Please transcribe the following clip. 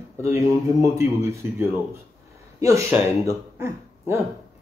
Ma tu dici, non c'è motivo che sei geloso. Io scendo.